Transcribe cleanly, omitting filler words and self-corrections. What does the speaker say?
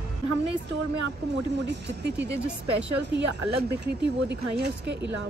हमने स्टोर में आपको मोटी मोटी जितनी चीज़ें जो स्पेशल थी या अलग दिख रही थी वो दिखाई है। उसके अलावा।